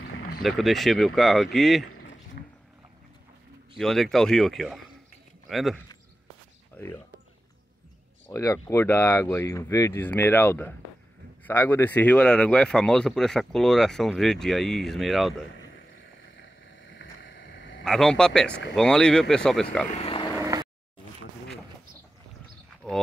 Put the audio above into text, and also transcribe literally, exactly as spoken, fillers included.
Onde é que eu deixei meu carro aqui? E onde é que tá o rio aqui, ó. Tá vendo? Aí, ó. Olha a cor da água aí, um verde esmeralda. Essa água desse rio Araranguá é famosa por essa coloração verde aí, esmeralda. Mas vamos pra pesca. Vamos ali ver o pessoal pescar ali.